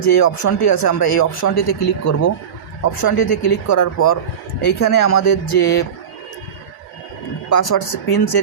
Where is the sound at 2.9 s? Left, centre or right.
Left.